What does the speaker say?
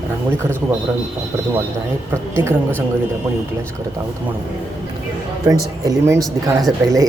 रांगोळी खरंच खूप अप्रतिम वाटत आहे. प्रत्येक रंगसंगत इथे आपण युटिलाइज करत आहोत म्हणून. फ्रेंड्स, एलिमेंट्स दिखाने से पहले.